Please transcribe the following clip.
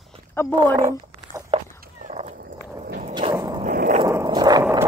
Aborted.